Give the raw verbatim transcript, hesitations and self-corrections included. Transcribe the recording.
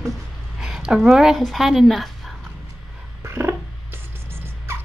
Aurora has had enough.